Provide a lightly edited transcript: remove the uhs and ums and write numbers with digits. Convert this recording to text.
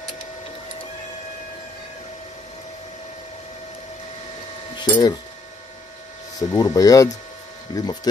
יישאר סגור ביד, בלי מפתח.